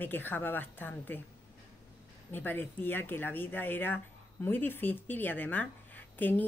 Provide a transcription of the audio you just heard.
Me quejaba bastante. Me parecía que la vida era muy difícil y además tenía